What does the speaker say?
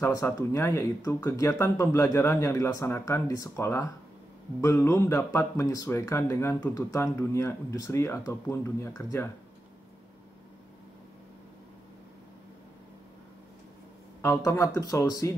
Salah satunya yaitu kegiatan pembelajaran yang dilaksanakan di sekolah belum dapat menyesuaikan dengan tuntutan dunia industri ataupun dunia kerja. Alternatif solusi.